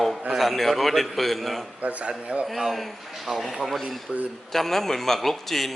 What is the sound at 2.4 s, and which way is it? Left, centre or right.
Speech, centre.